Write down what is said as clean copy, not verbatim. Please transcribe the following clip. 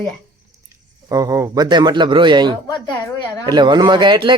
ઓહો, બધા મતલબ રોય અહીં? બધા રોયા. એટલે વનમાં ગયા એટલે.